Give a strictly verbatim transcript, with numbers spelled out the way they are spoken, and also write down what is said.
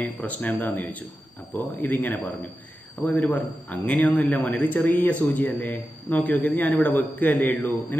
പ്രശ്നം എന്താണെന്ന് ചോദിച്ചു. അപ്പോൾ ഇതിങ്ങനെ പറഞ്ഞു. അപ്പോൾ ഇവർ പറഞ്ഞു, അങ്ങനെയൊന്നുമില്ല മോനെ, ഇത് ചെറിയ സൂചിയല്ലേ, നോക്കി നോക്കി, ഇത് ഞാനിവിടെ വെക്കുകയല്ലേ ഉള്ളൂ.